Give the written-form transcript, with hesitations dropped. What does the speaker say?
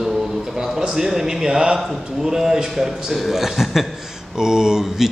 Do Campeonato Brasileiro, MMA, cultura, espero que vocês gostem. O